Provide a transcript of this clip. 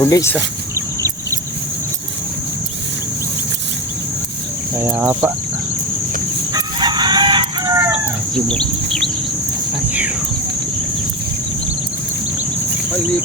Guys, ah. Kaya pa. Ay, sige. Ay.